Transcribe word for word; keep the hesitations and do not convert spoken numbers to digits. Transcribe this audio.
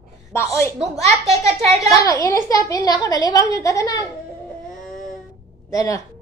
Baoy. Bugat kay ka Charlotte. Tama, ilis na, pil na ako, nalibang yun ka na. Dana.